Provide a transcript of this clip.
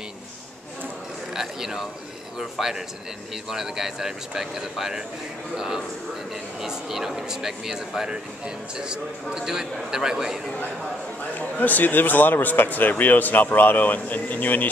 You know, we're fighters, and he's one of the guys that I respect as a fighter, and he's, you know, he respects me as a fighter, and just to do it the right way, you know. I see there was a lot of respect today, Rios and Alvarado and you and.